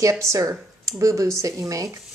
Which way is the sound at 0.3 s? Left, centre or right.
Right.